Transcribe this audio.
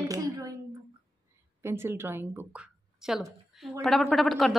Pencil drawing book. Pencil drawing book. चलो फटाफट फटाफट कर दो।